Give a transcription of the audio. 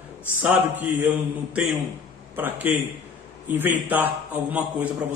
Sabe que eu não tenho para que inventar alguma coisa para